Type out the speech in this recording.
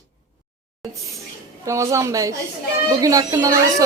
Ramazan Bey, bugün hakkında neler